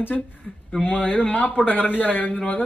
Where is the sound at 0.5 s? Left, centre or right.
Centre.